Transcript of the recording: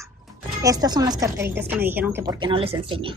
Estas son las carteritas que me dijeron que por qué no les enseñé.